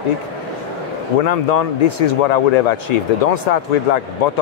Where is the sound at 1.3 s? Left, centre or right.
Left.